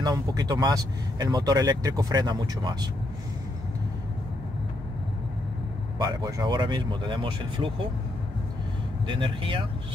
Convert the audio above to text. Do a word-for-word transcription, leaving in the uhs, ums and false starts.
Un poquito más, el motor eléctrico frena mucho más. Vale, pues ahora mismo tenemos el flujo de energía.